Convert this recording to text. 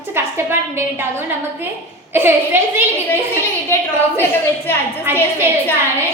കുറച്ച് കഷ്ടപ്പാടുണ്ട് കേട്ടോ. അതുകൊണ്ട് നമുക്ക് SSLC കിട്ടിയ ട്രോഫി ഒക്കെ വെച്ച് അഡ്ജസ്റ്റ് ചെയ്ത് വെച്ചാണ്.